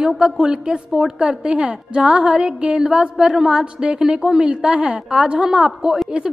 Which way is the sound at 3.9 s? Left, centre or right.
Centre.